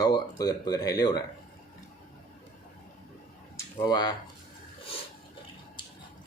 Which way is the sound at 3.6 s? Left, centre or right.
Centre.